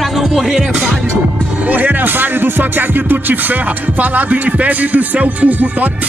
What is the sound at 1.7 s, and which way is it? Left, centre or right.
Music, right.